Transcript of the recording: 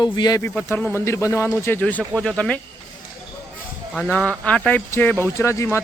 VIP પથ્થરનું મંદિર બનવાનું છે, જોઈ શકો છો તમે. અને આ ટાઈપ છે બહુચરાજી.